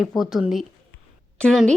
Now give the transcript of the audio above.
అయిపోతుంది. చూడండి.